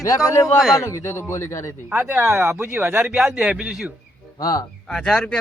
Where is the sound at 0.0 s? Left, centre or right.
Left.